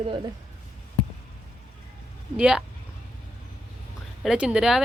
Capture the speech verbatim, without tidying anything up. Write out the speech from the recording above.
പോലെ. യാ, എടാ ചുന്ദരാ.